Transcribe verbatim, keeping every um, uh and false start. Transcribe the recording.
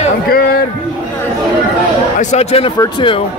I'm good. I saw Jennifer too.